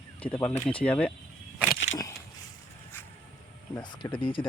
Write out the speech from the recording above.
যেতে পারলে বেঁচে যাবে। ব্যাস, কেটে দিয়েছি।